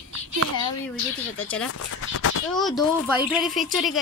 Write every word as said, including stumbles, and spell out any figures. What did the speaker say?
ये है अभी मुझे तो पता चला। तो दो वाइट वाली फिश और एक।